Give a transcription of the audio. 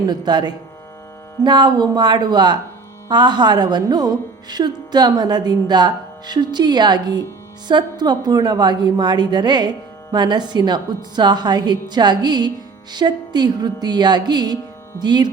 ಎನ್ನುತ್ತಾರೆ. ನಾವು ಮಾಡುವ ಆಹಾರವನ್ನು ಶುದ್ಧ ಮನದಿಂದ ಶುಚಿಯಾಗಿ ಸತ್ವಪೂರ್ಣವಾಗಿ ಮಾಡಿದರೆ ಮನಸ್ಸಿನ ಉತ್ಸಾಹ ಹೆಚ್ಚಾಗಿ ಶಕ್ತಿ ವೃದ್ಧಿಯಾಗಿ ದೀರ್ಘ.